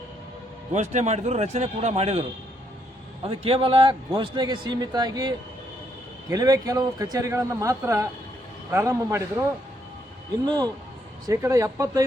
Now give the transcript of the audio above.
ಘೋಷಣೆ ಮಾಡಿದರು, ರಚನೆ ಕೂಡ ಮಾಡಿದರು. ಅದು ಕೇವಲ ಘೋಷಣೆಗೆ ಸೀಮಿತ ಆಗಿ ಕೆಲವೇ ಕೆಲವು ಕಚೇರಿಗಳನ್ನು ಮಾತ್ರ ಪ್ರಾರಂಭ ಮಾಡಿದರು. ಇನ್ನೂ 75%.